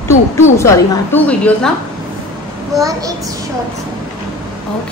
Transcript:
Two, sorry, हाँ, two videos ना। One एक short. Okay.